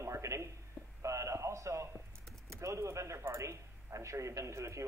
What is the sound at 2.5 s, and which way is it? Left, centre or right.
Speech, right.